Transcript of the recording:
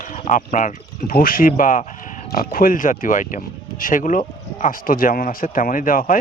আপনার ভুসি বা খৈল জাতীয় আইটেম, সেগুলো আস্ত যেমন আছে তেমনই দেওয়া হয়।